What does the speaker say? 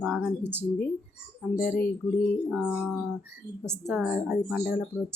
బాగా అనిపించింది. అందరి గుడి వస్తా అది పండుగలప్పుడు.